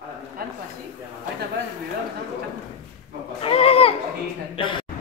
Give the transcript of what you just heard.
Tanto así. Ahorita aparece el video, me están escuchando. Sí.